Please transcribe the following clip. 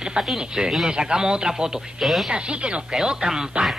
Patines. Sí. Y le sacamos otra foto, que esa sí que nos quedó campana.